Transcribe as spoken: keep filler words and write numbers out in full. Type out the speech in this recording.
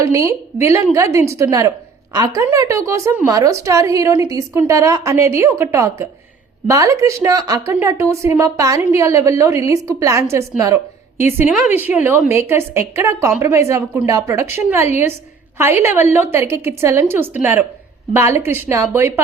ని విలన్ గా దించుతున్నారు. అఖండ టూ కోసం మరో స్టార్ హీరోని తీసుకుంటారా అనేది ఒక టాక్. బాలకృష్ణ అఖండ two cinema pan India లెవెల్లో రిలీజ్ కు ప్లాన్ చేస్తున్నారు. ఈ సినిమా విషయంలో మేకర్స్ ఎక్కడా కాంప్రమైజ్ అవ్వకుండా production values high లెవెల్లో తెరకెక్కించాలని చూస్తున్నారు. బాలకృష్ణ బోయపాటి.